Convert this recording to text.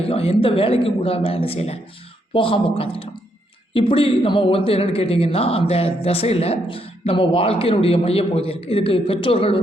எந்த வேலைக்கும் கூட அவன் என்ன செய்யலை, போகாமல் உட்காந்துட்டான். இப்படி நம்ம வந்து என்னென்னு கேட்டிங்கன்னா, அந்த தசையில் நம்ம வாழ்க்கையினுடைய மையப்பகுதி இருக்குது. இதுக்கு பெற்றோர்கள்.